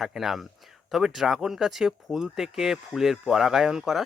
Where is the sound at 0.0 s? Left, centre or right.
Centre.